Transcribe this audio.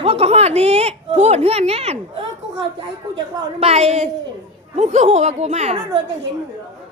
ว่าก็ฮอดนี้ พูดเฮือนงาน เออ กูเข้าใจ กูอยากเว้านำ ไป มึงคือฮู้ว่ากูมา กูแล้วโดนจังเห็นมึงเนาะ